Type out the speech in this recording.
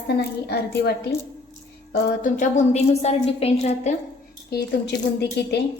नाही, अर्धी वाटी. तुमच्या बुंदीनुसार डिपेंड राहतं की तुमची बुंदी किती आहे.